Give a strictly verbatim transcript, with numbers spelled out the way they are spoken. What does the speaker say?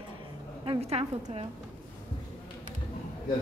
Hadi bir tane fotoğraf.